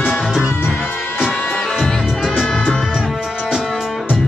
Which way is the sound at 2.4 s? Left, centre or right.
Centre.